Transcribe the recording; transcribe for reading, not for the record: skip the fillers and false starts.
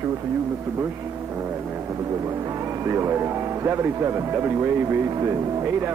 Sure to you, Mr. Bush. All right, man. Have a good one. See you later. 77 WABC. 8.